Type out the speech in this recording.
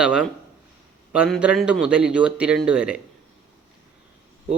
12 മുതൽ 22 വരെ.